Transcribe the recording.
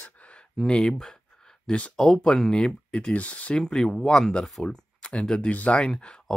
Nib, this open nib, it is simply wonderful, and the design